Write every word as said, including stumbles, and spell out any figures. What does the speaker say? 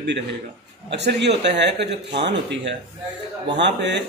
भी रहेगा। अक्सर ये होता है कि जो थान होती है वहाँ पे।